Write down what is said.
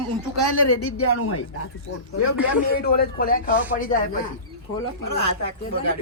ઊંચું કરે એટલે રેડી જ દેવાનું હોય. એ 2 મિનિટ ઓલે જ ખોલે, ખબર પડી જાય પછી. ખોલો. મારો હાથ આખું બગાડ્યો.